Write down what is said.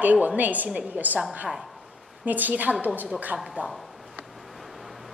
给我内心的一个伤害，你其他的东西都看不到。